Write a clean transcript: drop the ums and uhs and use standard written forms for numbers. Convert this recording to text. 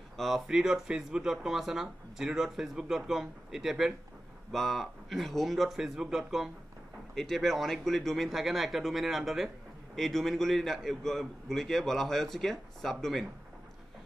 free.facebook.com আছে না, 0.facebook.com এই টাইপের, বা home.facebook.com, এই টাইপের অনেকগুলি ডোমেন থাকে না একটা ডোমেনের আন্ডারে। এই ডোমেনগুলিকে বলা হয় হচ্ছে কি সাবডোমেন।